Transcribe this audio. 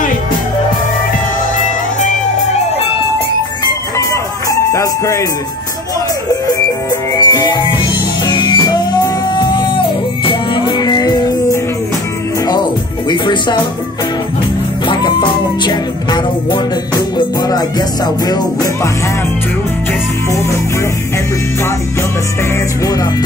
That's crazy. Oh, we freestyle? Microphone check. I don't want to do it, but I guess I will if I have to. Just for the thrill. Everybody understands what I'm